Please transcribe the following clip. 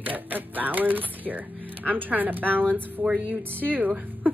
Get a balance here. I'm trying to balance for you too.